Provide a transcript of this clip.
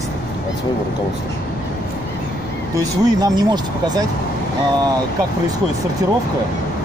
От своего руководства. То есть вы нам не можете показать, как происходит сортировка?